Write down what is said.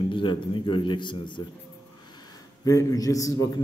Düzeldiğini göreceksinizdir. Ve ücretsiz bakım